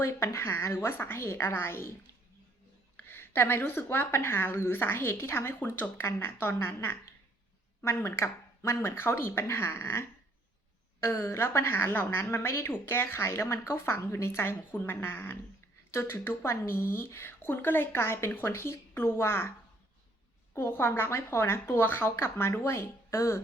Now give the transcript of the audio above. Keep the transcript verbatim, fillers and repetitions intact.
ปัญหาหรือว่าสาเหตุอะไร แต่ไม่รู้สึกว่าปัญหาหรือสาเหตุที่ทำให้คุณจบกันน่ะ ตอนนั้นน่ะ มันเหมือนกับมันเหมือนเขาหนีปัญหา เออ แล้วปัญหาเหล่านั้นมันไม่ได้ถูกแก้ไข แล้วมันก็ฝังอยู่ในใจของคุณมานาน จนถึงทุกวันนี้ คุณก็เลยกลายเป็นคนที่กลัว กลัวความรักไม่พอนะ กลัวเขากลับมาด้วย เออ